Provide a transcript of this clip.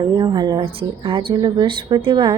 আমিও ভালো আছি। আজ হলো বৃহস্পতিবার।